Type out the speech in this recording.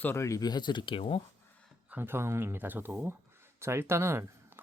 를 리뷰해 드릴게요. 강평입니다. 저도. 자, 일단은.